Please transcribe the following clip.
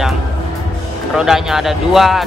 Yang rodanya ada dua.